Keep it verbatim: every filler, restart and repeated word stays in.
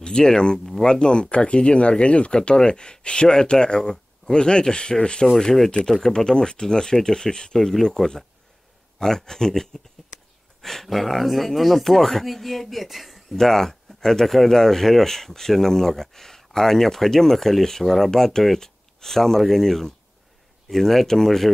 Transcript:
С деревом в одном, как единый организм, который все это... Вы знаете, что вы живете только потому, что на свете существует глюкоза? А? А, ну, ну, ну, плохо. Диабет. Да, это когда жрешь сильно много. А необходимое количество вырабатывает сам организм. И на этом мы живем.